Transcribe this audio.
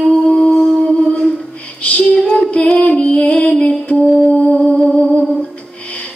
Și muntenie ne pot.